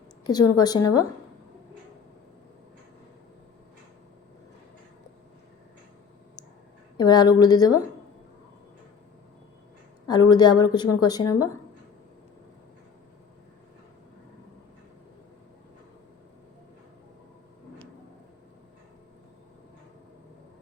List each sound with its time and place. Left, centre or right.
0.3 s a woman's voice: centre
6.9 s a woman's voice: centre
10.1 s a woman's voice: centre